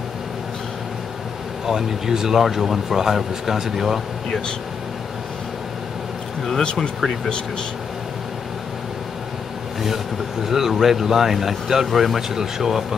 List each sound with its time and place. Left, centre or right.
1.7 s speech: centre
6.6 s speech: left
10.4 s speech: centre